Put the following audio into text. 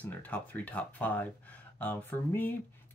In their top three, top five. For me,